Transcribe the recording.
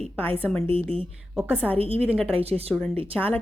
పాయసం అండి ఇది. ఒక్కసారి ఈ విధంగా ట్రై చేసి చూడండి, చాలా.